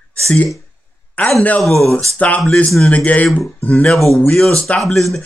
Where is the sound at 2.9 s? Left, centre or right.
Left.